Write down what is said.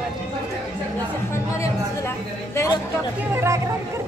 ख़न्नर।